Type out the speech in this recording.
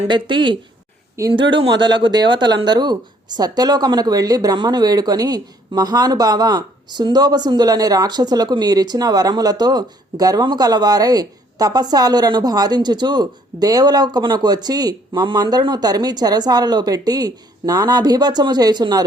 దండెత్తి ఇంద్రుడు మొదలగు దేవతలందరూ సత్యలోకమునకు వెళ్ళి బ్రహ్మను వేడుకొని, మహానుభావ, సుందోపసుందులనే రాక్షసులకు మీరిచ్చిన వరములతో గర్వము కలవారై తపస్శాలురను బాధించుచు దేవలోకమునకు వచ్చి మమ్మందరూ తరిమి చెరసాలలో పెట్టి నానా భీభత్సము చేయుచున్నారు.